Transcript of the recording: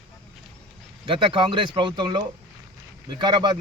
గత కాంగ్రెస్ ప్రభుత్వంలో వికారాబాద్.